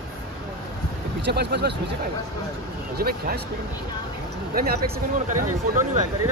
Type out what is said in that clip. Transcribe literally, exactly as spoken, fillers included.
पीछे बस बस बस विजय भाई, विजय भाई क्या स्पीड। मैम यहाँ पे एक सेकंड करेंगे, फोटो नहीं हुआ।